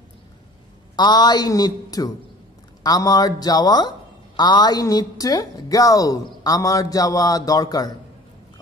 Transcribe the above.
I need to, আমার যাওয়া। I need to go, আমার যাওয়া দরকার।